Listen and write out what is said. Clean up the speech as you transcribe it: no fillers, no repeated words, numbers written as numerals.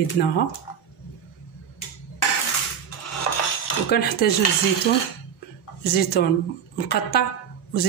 حيدناها. وكنحتاجو الزيتون، زيتون مقطع.